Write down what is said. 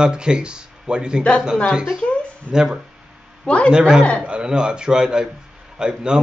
Not the case? Why do you think that's not the case? Case? Never. Why is that? Never happened. I don't know. I've tried. I've